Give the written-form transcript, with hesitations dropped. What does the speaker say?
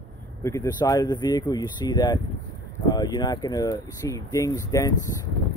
Look at the side of the vehicle. You see that you're not going to see dings, dents.